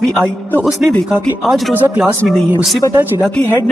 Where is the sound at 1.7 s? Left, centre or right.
Right.